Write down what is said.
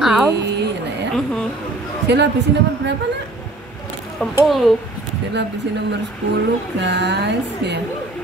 Ya, Nak ya. Sila habisin nomor berapa, Nak? 10. Sila habisin nomor 10, guys, ya.